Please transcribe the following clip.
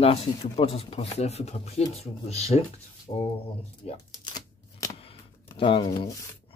Nachricht Geburtstagspost sehr viel Papier zugeschickt. Und ja. Dann.